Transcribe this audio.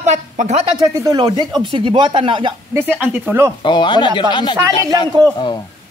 Dapat paghatag sa titulo, deed of sale gibuhatan na, ya, this ang titulo. Wala Oh, ana gyud, pa. ana gyud dapat. Salig lang ko. Oh.